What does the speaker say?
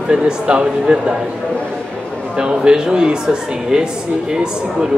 Pedestal de verdade. Então eu vejo isso, assim, esse guru.